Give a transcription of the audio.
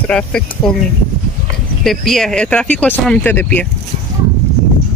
Traffic only. De pie. El tráfico es solamente de pie.